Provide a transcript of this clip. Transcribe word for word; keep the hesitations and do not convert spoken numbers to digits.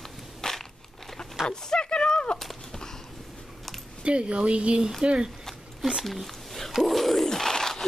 One second off. There you go, Iggy. Here, listen.